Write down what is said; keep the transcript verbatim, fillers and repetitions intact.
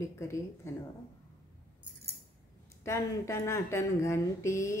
Click करिए। धन्यवाद। Ton टना टन घंटी।